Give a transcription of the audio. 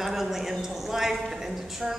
Not only into life, but into church.